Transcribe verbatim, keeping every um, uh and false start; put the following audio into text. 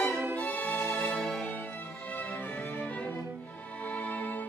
(no speech)